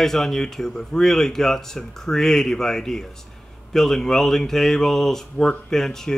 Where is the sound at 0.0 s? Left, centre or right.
Centre.